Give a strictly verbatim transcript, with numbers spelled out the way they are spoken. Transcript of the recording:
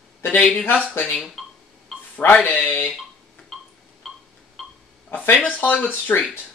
The day you do house cleaning, Friday. A famous Hollywood street.